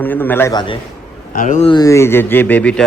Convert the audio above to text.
কিন্তু মেলায় বাজে। আর ওই যে বেবিটা।